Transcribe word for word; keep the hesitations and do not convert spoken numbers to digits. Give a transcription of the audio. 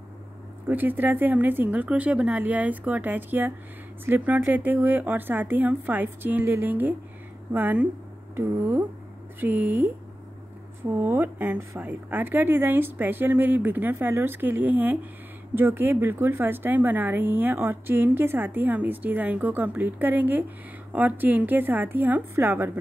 कुछ इस तरह से हमने सिंगल क्रोशिया बना लिया है, इसको अटैच किया स्लिप not लेते हुए और साथ ही हम फाइव चेन ले लेंगे, one two three four and five. आज का डिज़ाइन स्पेशल मेरी बिगनर फेलोर्स के लिए हैं जो कि बिल्कुल फर्स्ट टाइम बना रही हैं और चेन के साथ ही हम इस डिज़ाइन को कंप्लीट करेंगे और चेन के साथ ही हम फ्लावर।